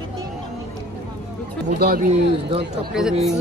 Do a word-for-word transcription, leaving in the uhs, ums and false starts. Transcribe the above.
Abu Dhabi is not approving.